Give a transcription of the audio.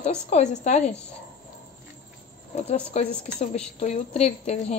Outras coisas, tá, gente? Outras coisas que substituem o trigo. Tem